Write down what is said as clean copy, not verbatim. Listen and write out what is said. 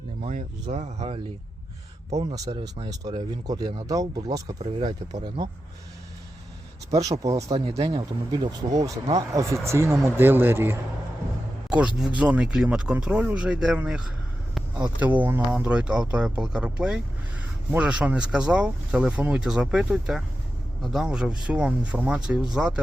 Немає взагалі. Повна сервісна історія. VIN-код я надав, будь ласка, перевіряйте по Рено. З першого по останній день автомобіль обслуговувався на офіційному дилері. Також двохзонний клімат-контроль вже йде в них. Активовано Android Auto, Apple CarPlay. Може, що не сказав, телефонуйте, запитуйте. Надам вже всю вам інформацію за.